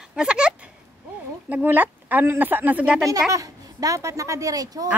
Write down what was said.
Masakit? Oo. Nagulat? Ano, nasugatan ka? Dapat nakadiretso.